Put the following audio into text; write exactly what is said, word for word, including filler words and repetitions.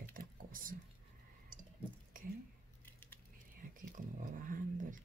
Estas cosas. Ok. Miren aquí cómo va bajando el